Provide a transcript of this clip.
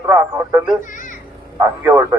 Account ಅಲ್ಲಿ ಹಂಗೆ ಹೊರಟೋಯ್ತು.